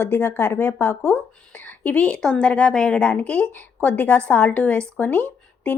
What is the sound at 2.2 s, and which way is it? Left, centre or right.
A woman's voice, centre.